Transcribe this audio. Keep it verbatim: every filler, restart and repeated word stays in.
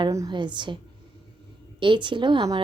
দারুণ হয়েছে। এই ছিল আমার।